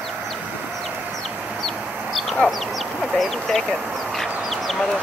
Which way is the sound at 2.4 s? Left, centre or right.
Left.